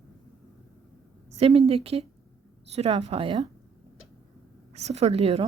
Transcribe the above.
Zemindeki zürafaya sıfırlıyorum.